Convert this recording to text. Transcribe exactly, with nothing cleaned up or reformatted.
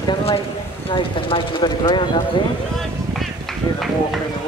Finley, Nathan making a bit of ground up there. Here's a walk in the